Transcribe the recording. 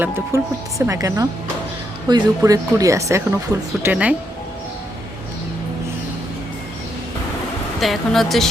তো ফুল ফুটতেছে না কেন? ওই যে উপরে কুড়ি আছে, এখনো ফুল ফুটে নাই। তো এখন হচ্ছে।